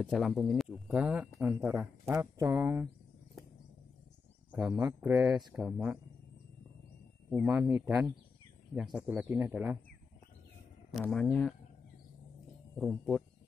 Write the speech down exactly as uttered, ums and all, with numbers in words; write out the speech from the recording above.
Gajah Lampung ini juga antara pakcong, gama grass, gama umami, dan yang satu lagi ini adalah namanya rumput.